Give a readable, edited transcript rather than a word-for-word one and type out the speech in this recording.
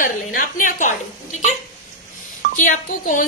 कर लेना अपने अकॉर्डिंग, ठीक है, कि आपको कौन।